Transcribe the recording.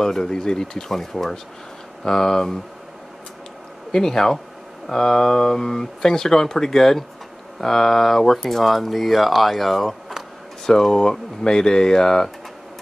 Of these 8224s. Anyhow, things are going pretty good. Working on the I/O, so made a